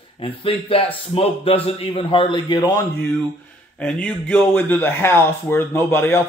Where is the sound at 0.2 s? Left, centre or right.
Left.